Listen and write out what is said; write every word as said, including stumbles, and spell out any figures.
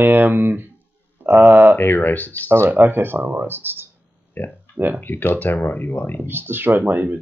Am uh A racist. All right. Okay, fine. I'm a racist. Yeah. Yeah. You're goddamn right you are. You just destroyed my image.